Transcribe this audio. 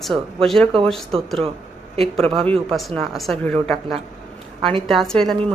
वज्रकवच स्तोत्र एक प्रभावी उपासना असा व्हिडिओ टाकला आणि त्याच वेळेला मी.